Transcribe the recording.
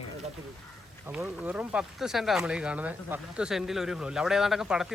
അപ്പോൾ വെറും 10 സെൻറ്റാണ് നമ്മൾ ഈ കാണുന്നത്. 10 സെൻറ്റിൽ ഒരു ഫ്ലോർ. അവിടെ ഏതാണ്ടൊക്കെ പടത്തി.